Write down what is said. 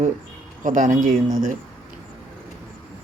പ്രദാനം ചെയ്യുന്നത്.